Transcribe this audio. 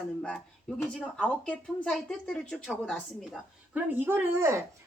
말. 여기 지금 9개 품사의 뜻들을 쭉 적어놨습니다. 그럼 이거를